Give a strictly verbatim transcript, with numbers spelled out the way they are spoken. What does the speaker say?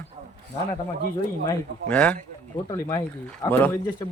ના ના, તમારે જી જોઈએ માહિતી. હે? ટોટલી માહિતી. બોલો. આખું એડજસ્ટેબલ.